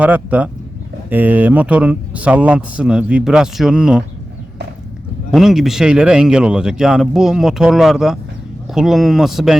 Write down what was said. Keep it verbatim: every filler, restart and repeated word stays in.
Aparat da e, motorun sallantısını, vibrasyonunu, bunun gibi şeylere engel olacak. Yani bu motorlarda kullanılması ben